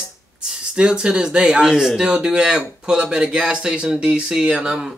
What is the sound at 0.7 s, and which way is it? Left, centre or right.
Speech, centre.